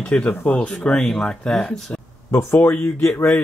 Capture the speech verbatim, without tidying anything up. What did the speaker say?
To the full screen like that. Before you get ready.